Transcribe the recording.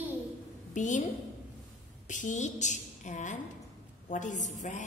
Bean, peach, and what is red?